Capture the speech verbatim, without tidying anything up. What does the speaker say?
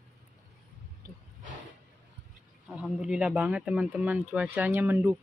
Tuh. Alhamdulillah banget teman-teman, cuacanya mendukung.